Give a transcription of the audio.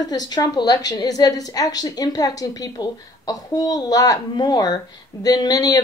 With this Trump election is that it's actually impacting people a whole lot more than many of